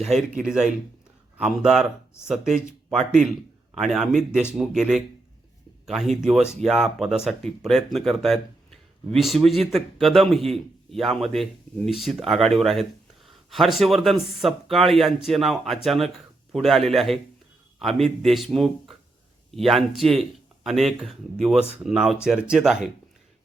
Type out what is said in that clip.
जाहीर केली जाईल. आमदार सतेज पाटील आणि अमित देशमुख गेले काही दिवस या पदासाठी प्रयत्न करतायत. विश्वजित कदम ही यामध्ये निश्चित आघाडीवर आहेत. हर्षवर्धन सपकाळ यांचे नाव अचानक पुढे आलेले आहे. अमित देशमुख यांचे अनेक दिवस नाव चर्चेत आहे.